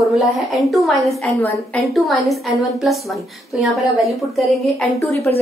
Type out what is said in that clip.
Formula है n2 minus n1, n2 minus n1 plus 1। तो यहाँ पर आप वैल्यू पुट करेंगे, n2 represent।